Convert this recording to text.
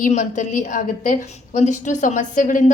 ಈ ಮಂತಲ್ಲಿ ಆಗುತ್ತೆ. ಒಂದಿಷ್ಟು ಸಮಸ್ಯೆಗಳಿಂದ.